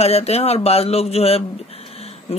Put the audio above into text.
जाते हैं और बाज़ लोग जो है।